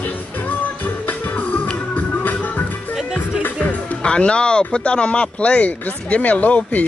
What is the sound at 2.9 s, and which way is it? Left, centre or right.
Music, centre.